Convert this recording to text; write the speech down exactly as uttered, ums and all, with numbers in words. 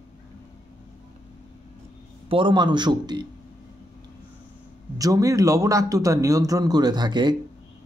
পরমাণু শক্তি। জমির লবণাক্ততা নিয়ন্ত্রণ করে থাকে।